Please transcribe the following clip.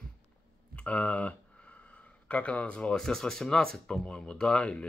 Как она называлась? S18, по-моему, да, или